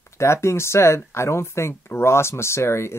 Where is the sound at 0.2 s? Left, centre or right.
Left.